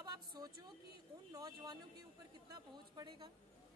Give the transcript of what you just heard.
अब आप सोचो कि उन नौजवानों के ऊपर कितना बोझ पड़ेगा।